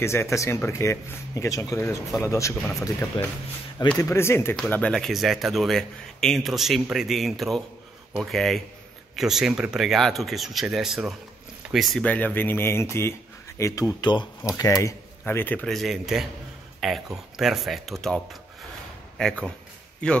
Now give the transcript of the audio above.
Chiesetta sempre che, mica c'è ancora adesso fare la doccia come hanno fatto i capelli. Avete presente quella bella chiesetta dove entro sempre dentro, ok? Che ho sempre pregato che succedessero questi belli avvenimenti e tutto, ok? Avete presente? Ecco, perfetto, top. Ecco, io.